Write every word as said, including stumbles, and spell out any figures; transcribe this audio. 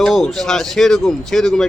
ও সেরকম সেরকম।